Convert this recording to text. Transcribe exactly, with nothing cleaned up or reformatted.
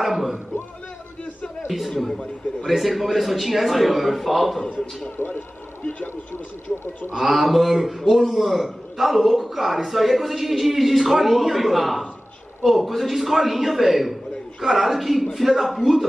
Mano. Isso, mano. Parecia que o Palmeiras só tinha essa jogada. Por falta. Ah, mano. Ô, Luan, tá louco, cara. Isso aí é coisa de, de, de escolinha, mano. Ô, coisa de escolinha, velho. Caralho, que filha da puta.